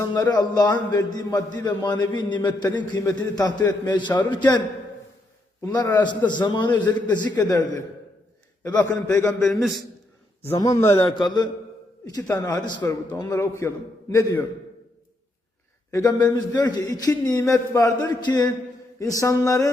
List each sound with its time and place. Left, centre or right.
0.0 s a man's voice: centre
5.6 s a man's voice: centre
8.6 s a man's voice: centre
15.9 s a man's voice: centre